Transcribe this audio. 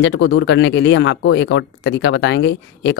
झंझट को दूर करने के लिए हम आपको एक और तरीका बताएंगे, एक।